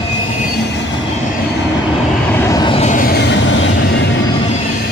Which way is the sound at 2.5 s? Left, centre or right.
Left.